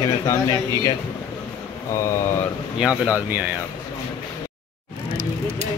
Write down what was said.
सामने, ठीक है, और यहाँ पे लाजमी आए आप।